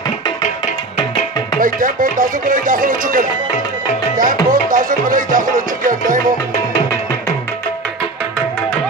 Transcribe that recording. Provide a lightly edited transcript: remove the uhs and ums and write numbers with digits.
भाई टाइम बहुत नाजुक दाखिल हो चुके हैं, टाइम बहुत नाजुक दाखिल हो चुके हैं, टाइम।